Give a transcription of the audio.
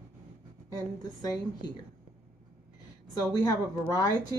And the same here. So we have a variety.